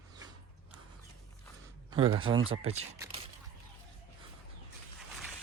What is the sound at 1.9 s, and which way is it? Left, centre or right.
A man's voice, centre.